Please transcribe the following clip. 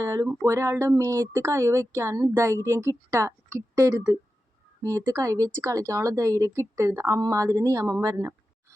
ഒരാളുടെ മേത്ത് കൈ വയ്ക്കാൻ ധൈര്യം കിട്ടരുത്. മേത്ത് കൈവച്ച് കളിക്കാനുള്ള ധൈര്യം കിട്ടരുത്. അമ്മാതിരി നിയമം വരണം.